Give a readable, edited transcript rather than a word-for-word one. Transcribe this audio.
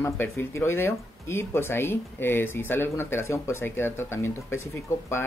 Perfil tiroideo, y pues ahí si sale alguna alteración, pues hay que dar tratamiento específico.